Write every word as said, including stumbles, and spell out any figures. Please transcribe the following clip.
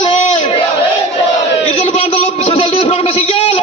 గిరిజన ప్రాంతంలో స్పెషల్ ప్రకటన చెయ్యాలి.